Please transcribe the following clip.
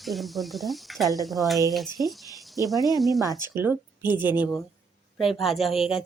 দেখুন বন্ধুরা, চালটা ধোয়া হয়ে গেছে। এবারে আমি মাছগুলো ভেজে নেব। প্রায় ভাজা হয়ে গেছে।